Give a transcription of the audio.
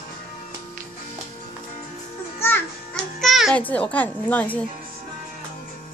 再一次，我看你弄一次。